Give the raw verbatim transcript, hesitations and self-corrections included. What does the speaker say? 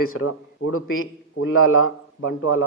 ಪೊಲೀಸರು ಉಡುಪಿ, ಉಳ್ಳಾಲ, ಬಂಟ್ವಾಳ.